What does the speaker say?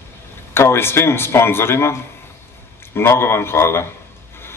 Kao i svim sponzorima, mnogo vam hvala.